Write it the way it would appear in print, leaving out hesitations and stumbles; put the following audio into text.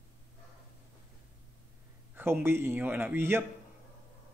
Không bị gọi là uy hiếp.